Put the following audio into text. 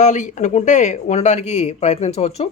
అనుకుంటే ఉండడానికి ప్రయత్నించవచ్చు.